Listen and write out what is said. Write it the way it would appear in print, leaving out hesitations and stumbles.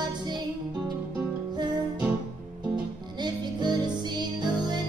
Watching her, and if you could have seen the